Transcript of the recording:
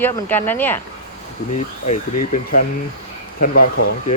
เยอะเหมือนกันนะเนี่ย ตัวนี้เป็นชั้นวางของเจ๊